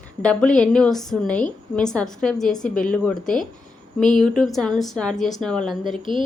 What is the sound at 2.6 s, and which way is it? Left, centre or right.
Speech, left.